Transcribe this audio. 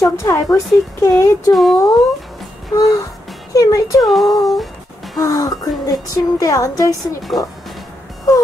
시험 잘 볼 수 있게 해줘. 아, 힘을 줘. 아, 근데 침대에 앉아있으니까.